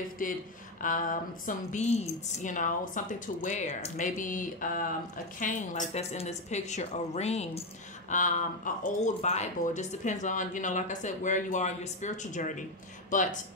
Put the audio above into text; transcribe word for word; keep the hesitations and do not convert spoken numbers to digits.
Gifted um, some beads, you know, something to wear, maybe um, a cane like that's in this picture, a ring, um, an old Bible. It just depends on, you know, like I said, where you are in your spiritual journey. But